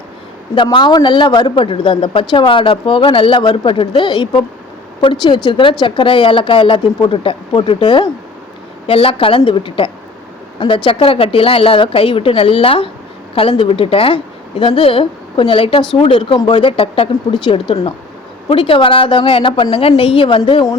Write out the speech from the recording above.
இந்த மாவும் நல்லா வறுபட்டுடுது. அந்த பச்சை வாடை போக நல்லா வறுபட்டுடுது. இப்போ பொடிச்சு வச்சுருக்கிற சர்க்கரை, ஏலக்காய் எல்லாத்தையும் போட்டுட்டேன். போட்டுட்டு எல்லாம் கலந்து விட்டுட்டேன். அந்த சர்க்கரை கட்டிலாம் எல்லாம் கை விட்டு நல்லா கலந்து விட்டுட்டேன். இது வந்து கொஞ்சம் லைட்டாக சூடு இருக்கும்பொழுதே டக் டக்குன்னு பிடிச்சி எடுத்துடணும். பிடிக்க வராதவங்க என்ன பண்ணுங்க, நெய்யை வந்து.